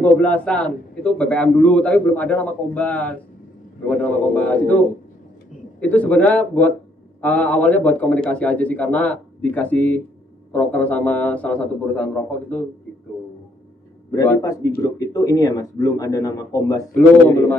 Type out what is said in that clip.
2012-an itu BPM dulu, tapi belum ada nama Kombas. Belum ada nama Kombas. Itu sebenarnya buat awalnya buat komunikasi aja sih, karena dikasih proker sama salah satu perusahaan rokok itu gitu. Berarti pas di grup itu ini ya Mas, belum ada nama Kombas? Belum.